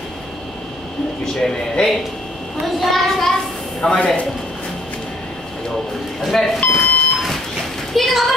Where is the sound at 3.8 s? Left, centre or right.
Centre.